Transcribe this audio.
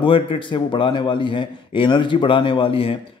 Carbohydrates है वो बढ़ाने वाली हैं, एनर्जी बढ़ाने वाली हैं।